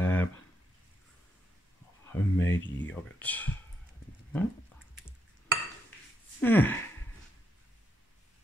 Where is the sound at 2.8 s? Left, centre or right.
Centre.